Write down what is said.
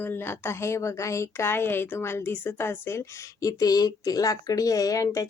आता हे बघा, हे काय आहे तुम्हाला दिसत असेल. इथे एक लाकडी आहे आणि.